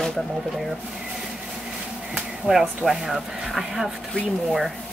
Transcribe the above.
Them over there. What else do I have? I have three more.